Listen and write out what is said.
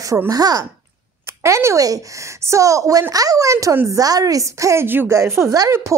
From her. Anyway, so when I went on Zari's page, you guys, so Zari